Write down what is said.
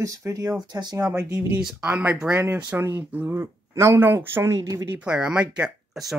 This video of testing out my DVDs on my brand new Sony Sony DVD player. I might get a Sony.